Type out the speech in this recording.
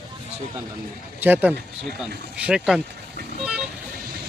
Srikanth ಅಂದ್ಬಿಟ್ಟು. ಚೇತನ್. ಶ್ರೀಕಾಂತ್. ಶ್ರೀಕಾಂತ್.